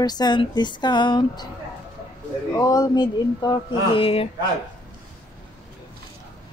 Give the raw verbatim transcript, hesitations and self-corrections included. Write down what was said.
Percent discount. All made in Turkey here.